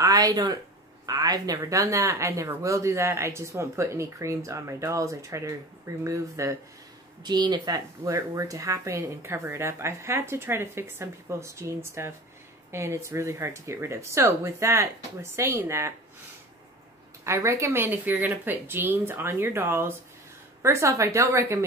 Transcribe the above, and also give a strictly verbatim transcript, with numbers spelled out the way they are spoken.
I don't, I've never done that. I never will do that. I just won't put any creams on my dolls. I try to remove the gene if that were, were to happen and cover it up. I've had to try to fix some people's gene stuff, and it's really hard to get rid of. So with that, with saying that, I recommend if you're gonna put genes on your dolls, first off, I don't recommend